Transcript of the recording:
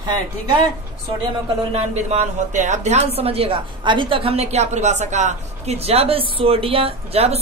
हैं, ठीक है, सोडियम और क्लोरीन आयन विद्यमान होते हैं। अब ध्यान समझिएगा, अभी तक हमने क्या परिभाषा कहा कि जब